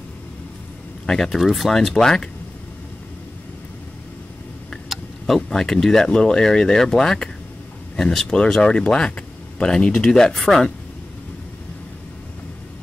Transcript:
I got the roof lines black. Oh, I can do that little area there black, and the spoiler's already black. But I need to do that front.